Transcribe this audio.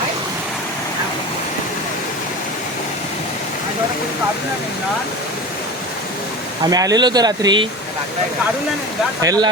आम्ही आलेलो होतो रात्री. हेल्ला.